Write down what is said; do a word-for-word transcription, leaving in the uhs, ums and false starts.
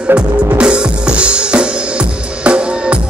(no speech)